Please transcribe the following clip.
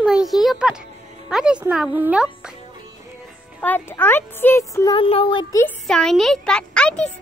Right here, but I just not nope. But I just not know what this sign is, but I just.